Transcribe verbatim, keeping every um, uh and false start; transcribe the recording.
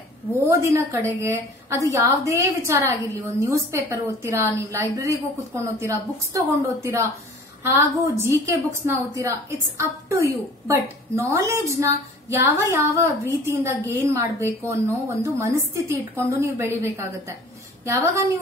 ಓದಿನ ಕಡೆಗೆ ಅದು ಯಾವುದೇ ವಿಚಾರ ಆಗಿರ್ಲಿ, ಒಂದು ನ್ಯೂಸ್ ಪೇಪರ್ ಓದ್ತೀರಾ, ನೀವು ಲೈಬ್ರರಿಗೆ ಹೋಗಿ ಕುತ್ಕೊಂಡು ಓದ್ತೀರಾ, ಬುಕ್ಸ್ ತಗೊಂಡು ಓದ್ತೀರಾ, ಹಾಗೂ G K books ನ ಓದ್ತೀರಾ, it's up to you. But knowledge ನ ಯಾವ ಯಾವ ರೀತಿಯಿಂದ ಗೇನ್ ಮಾಡಬೇಕು ಅನ್ನೋ ಒಂದು ಮನಸ್ಥಿತಿ ಇಟ್ಕೊಂಡು ನೀವು ಬೆಳಿಬೇಕಾಗತ್ತೆ. ಯಾವಾಗ ನೀವು.